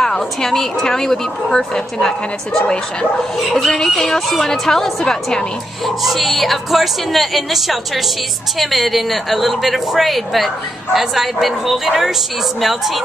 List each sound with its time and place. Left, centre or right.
0.0 s a woman's voice: centre
3.3 s a woman's voice: centre